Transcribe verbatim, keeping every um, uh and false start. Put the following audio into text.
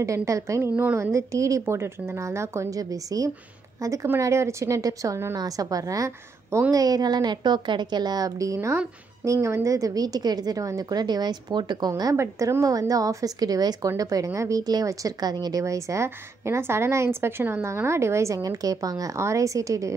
Dental pain, இன்னொன்று வந்து DD போட்டுட்டு இருந்தனால தான் கொஞ்சம் பிஸி. அதுக்கு முன்னாடி ஒரு சின்ன டிப்ஸ் சொல்லணும்னு ஆசைப்பட்றேன். உங்கள் ஏரியாவில் நெட்ஒர்க் கிடைக்கல அப்படின்னா நீங்கள் வந்து இது வீட்டுக்கு எடுத்துகிட்டு வந்து கூட டிவைஸ் போட்டுக்கோங்க. பட் திரும்ப வந்து ஆஃபீஸ்க்கு டிவைஸ் கொண்டு போயிடுங்க, வீட்டிலே வச்சுருக்காதீங்க டிவைஸை. ஏன்னா சடனாக இன்ஸ்பெக்ஷன் வந்தாங்கன்னா டிவைஸ் எங்கேன்னு கேட்பாங்க. ஆர்ஐசிடி.